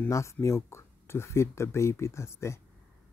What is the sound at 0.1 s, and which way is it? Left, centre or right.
Speech, left.